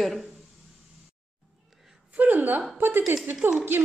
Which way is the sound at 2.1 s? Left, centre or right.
Right.